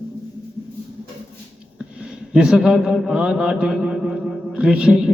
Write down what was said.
യിസ്ഹാക്ക് ആ നാട്ടിൽ കൃഷി